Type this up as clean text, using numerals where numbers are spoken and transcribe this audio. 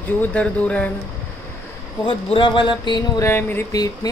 जो दर्द हो रहा है ना, बहुत बुरा वाला पेन हो रहा है मेरे पेट में।